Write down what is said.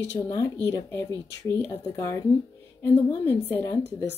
You shall not eat of every tree of the garden? And the woman said unto the